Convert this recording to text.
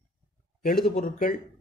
எழுதுபொருட்கள்.